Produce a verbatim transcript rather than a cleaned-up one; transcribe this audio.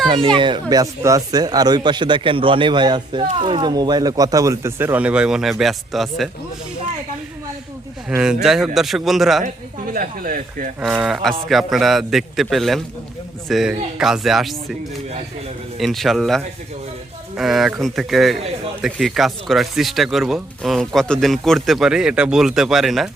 নিয়ে ব্যস্ত আছে। আর ওই পাশে দেখেন রনি ভাই আছে, ওই যে মোবাইলে কথা বলতেছে, রনি ভাই মনে হয় ব্যস্ত আছে। হ্যাঁ, যাই হোক দর্শক বন্ধুরা, আহ, আজকে আপনারা দেখতে পেলেন যে কাজে আসছি। ইনশাল্লাহ আহ, এখন থেকে দেখি কাজ করার চেষ্টা করব। উম, কতদিন করতে পারি এটা বলতে পারি না।